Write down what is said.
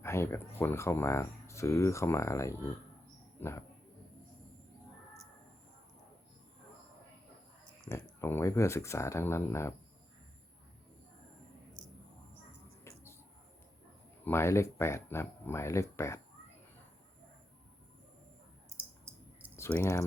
ให้แบบคนเข้ามาซื้อเข้ามาอะไรอย่างนี้ นะครับ เนี่ยลงไว้เพื่อศึกษาทั้งนั้นนะครับ หมายเลข8นะครับหมายเลข8สวยงาม